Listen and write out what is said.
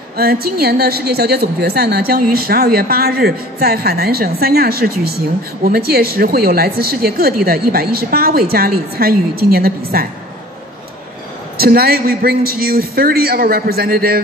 今年的世界小姐总决赛呢，将于12月8日在海南省三亚市举行。我们届时会有来自世界各地的118位佳丽参与今年的比赛。 Tonight, we bring to you 30 of our representatives.